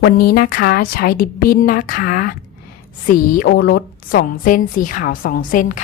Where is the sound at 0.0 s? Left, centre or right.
Left.